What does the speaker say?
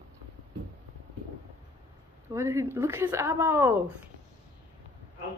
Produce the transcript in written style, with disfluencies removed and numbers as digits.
What is he? Look at his eyeballs.